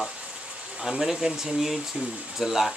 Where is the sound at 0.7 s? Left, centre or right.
Centre.